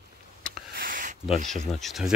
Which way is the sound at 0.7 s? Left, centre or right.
Right.